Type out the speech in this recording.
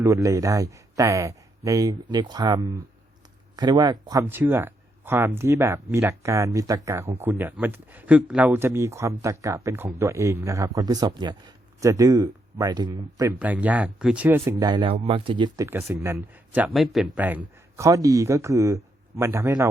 ลวนเลได้ แต่ในความ เขาเรียกว่าความเชื่อความที่แบบมีหลักการมีตรรกะของคุณเนี่ยมันคือเราจะมีความตรรกะเป็นของตัวเองนะครับคนพฤษภเนี่ยจะดื้อหมายถึงเปลี่ยนแปลงยากคือเชื่อสิ่งใดแล้วมักจะยึดติดกับสิ่งนั้นจะไม่เปลี่ยนแปลงข้อดีก็คือมันทำให้เรา